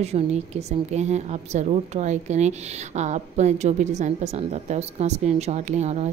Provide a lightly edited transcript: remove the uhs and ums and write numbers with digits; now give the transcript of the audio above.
Unique किस्म के हैं, आप ज़रूर ट्राई करें। आप जो भी डिज़ाइन पसंद आता है उसका स्क्रीनशॉट लें और।